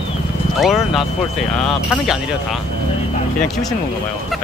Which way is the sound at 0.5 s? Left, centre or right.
Centre.